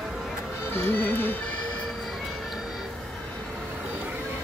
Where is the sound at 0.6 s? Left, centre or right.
Left.